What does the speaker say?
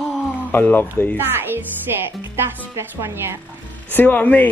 I love these. That is sick. That's the best one yet. See what I mean?